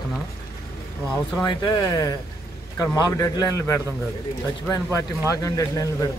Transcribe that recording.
అవసరమైతే ఇక్కడ మాకు డెడ్ లైన్లు పెడతాం కాదు, చచ్చిపోయిన పార్టీ మాకేం డెడ్ లైన్లు పెడతాం.